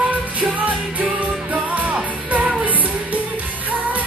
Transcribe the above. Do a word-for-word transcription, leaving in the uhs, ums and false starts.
คอยดูต่อแม้ว่าสิ่งนี้